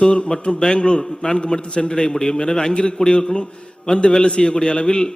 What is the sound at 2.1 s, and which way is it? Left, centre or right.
A man's voice, centre.